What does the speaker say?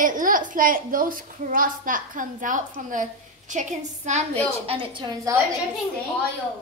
It looks like those crust that comes out from a chicken sandwich, and it turns out like dripping oil.